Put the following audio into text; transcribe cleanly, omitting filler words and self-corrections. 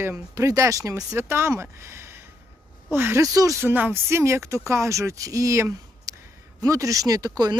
Прийдешніми святами. Ой, ресурсу нам всім, як то кажуть, і внутрішньої такої.